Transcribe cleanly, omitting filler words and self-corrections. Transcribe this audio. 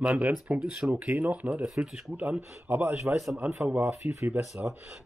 Mein Bremspunkt ist schon okay noch, ne? Der fühlt sich gut an, aber ich weiß, am Anfang war viel, viel besser.